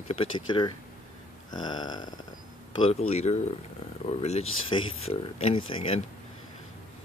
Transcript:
A particular political leader or religious faith or anything. And